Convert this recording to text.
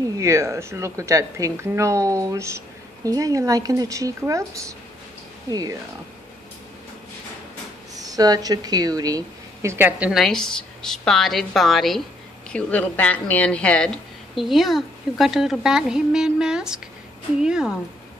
Yes, look at that pink nose. Yeah, you liking the cheek rubs? Yeah. Such a cutie. He's got the nice spotted body, cute little Batman head. Yeah, you got the little Batman mask? Yeah.